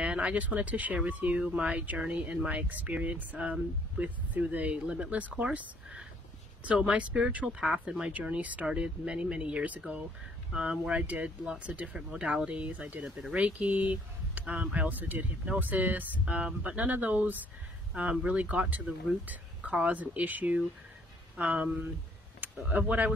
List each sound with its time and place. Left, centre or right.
0.0 s speech: centre
8.1 s speech: right
10.5 s speech: centre